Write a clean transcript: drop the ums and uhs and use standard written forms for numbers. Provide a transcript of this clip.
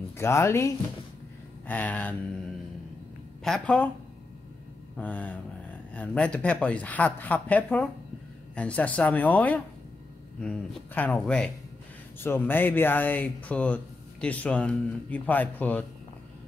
Garlic and pepper, and red pepper is hot pepper, and sesame oil, kind of way. So maybe I put this one, if I put.